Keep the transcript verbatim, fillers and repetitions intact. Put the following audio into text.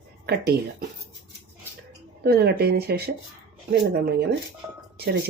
Cut ചെയ്യുക. ഇതുപോലെ cut ചെയ്തതിന് ശേഷം വീണ്ടും നമ്മളിങ്ങനെ ചെറിയ.